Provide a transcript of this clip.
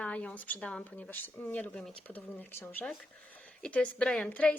Ja ją sprzedałam, ponieważ nie lubię mieć podwójnych książek. I to jest Brian Tracy.